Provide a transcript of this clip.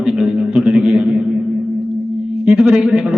ഞങ്ങൾ തുടരുകയാണ്. ഇതുവരെ ഞങ്ങൾ.